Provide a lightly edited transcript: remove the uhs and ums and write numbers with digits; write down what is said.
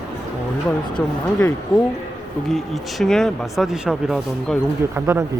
일반 음식점 한 개 있고 여기 2층에 마사지 샵이라던가 이런 게 간단한 게.